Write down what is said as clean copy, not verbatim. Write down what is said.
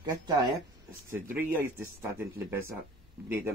Tajjeb, sidrija tista' tintlibes bniedem.